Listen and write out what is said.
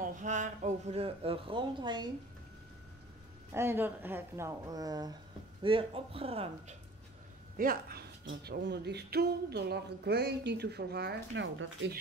Haar over de grond heen. En dat heb ik nou weer opgeruimd. Ja, dat onder die stoel, daar lag ik weet niet hoeveel haar. Nou, dat is